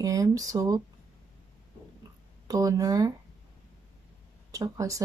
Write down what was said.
Soap, toner, tsaka.